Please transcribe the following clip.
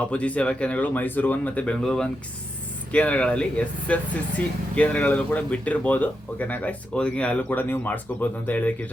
ಬಾಪೂಜಿ ಸೇವಾ ಕೇಂದ್ರಗಳು ಮೈಸೂರು 1 ಮತ್ತು ಬೆಂಗಳೂರು 1 ಕೇಂದ್ರಗಳಲ್ಲಿ, SSC ಕೇಂದ್ರಗಳಲ್ಲೂ ಕೂಡ ಬಿಟ್ಟಿರ್ಬೋದು. ಓಕೆನಾ ಗೈಸ್? ಹೋಗಿ ಅಲ್ಲೂ ಕೂಡ ನೀವು ಮಾಡಿಸ್ಕೋಬೋದು ಅಂತ ಹೇಳೋಕ್ಕೆ.